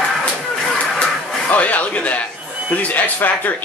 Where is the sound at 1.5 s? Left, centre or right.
Left.